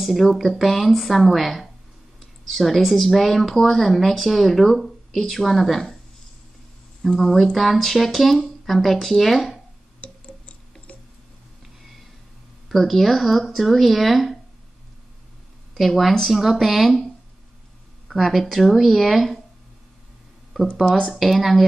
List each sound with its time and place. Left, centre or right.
0.0 s speech: centre
7.2 s speech: centre
9.9 s squish: left
12.6 s speech: centre
15.7 s speech: centre
18.0 s speech: centre
21.1 s speech: centre